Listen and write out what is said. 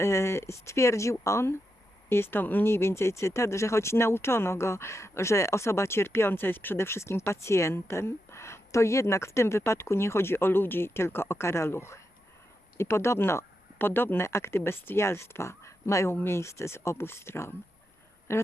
Stwierdził on, jest to mniej więcej cytat, że choć nauczono go, że osoba cierpiąca jest przede wszystkim pacjentem, to jednak w tym wypadku nie chodzi o ludzi, tylko o karaluchy. I podobno podobne akty bestialstwa mają miejsce z obu stron.